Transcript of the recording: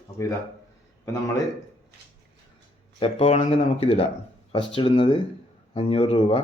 അപ്പോൾ ഇതാ, ഇപ്പം നമ്മൾ എപ്പോൾ വേണമെങ്കിൽ നമുക്കിതിടാം. ഫസ്റ്റ് ഇടുന്നത് 500 രൂപ.